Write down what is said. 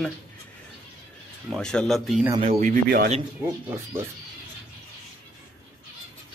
माशाल्लाह 3 हमें OVB भी आ जाएंगे। वो बस बस।